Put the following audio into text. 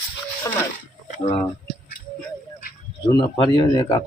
હા, જૂના ફારી હોય ને એક.